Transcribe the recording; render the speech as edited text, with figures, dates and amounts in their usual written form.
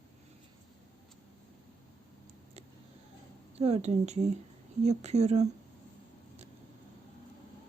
Dördüncüyü yapıyorum.